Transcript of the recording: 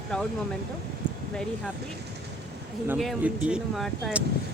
Proud moment, very happy. ಹಿಂಗೆ ಮುಂಚೆನೂ ಮಾಡ್ತಾ.